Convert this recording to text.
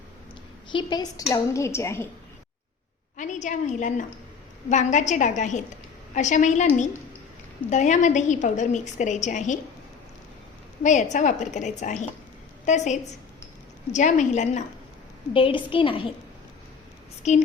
ही paste लावून घ्यायची आहे. आणि ज्या महिलांना वांगाचे डाग आहेत, अशा महिलांनी दह्यामध्ये ही पावडर मिक्स करायची आहे व याचा वापर करायचा आहे. तसेच ज्या महिलांना डेड स्किन आहे, स्किन.